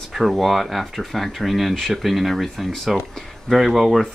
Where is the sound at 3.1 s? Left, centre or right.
Centre.